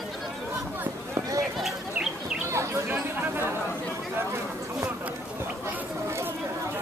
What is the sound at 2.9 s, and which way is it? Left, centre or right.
Chatter, right.